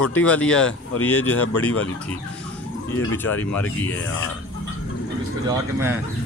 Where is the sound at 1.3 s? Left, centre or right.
Left.